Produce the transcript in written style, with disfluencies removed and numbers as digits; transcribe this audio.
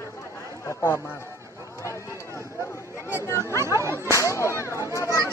Papa ma.